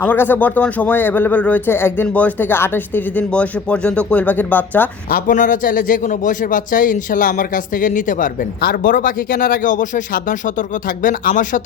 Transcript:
আমার কাছে বর্তমান সময়ে অ্যাভেলেবেল রয়েছে একদিন বয়স থেকে 28-30 দিন বয়স পর্যন্ত কোয়েল পাখির বাচ্চা। আপনারা চাইলে যে কোনো বয়সের বাচ্চাই ইনশাল্লাহ আমার কাছ থেকে নিতে পারবেন। আর বড় পাখি কেনার আগে অবশ্যই সাবধান সতর্ক থাকবেন। আমার সাথে।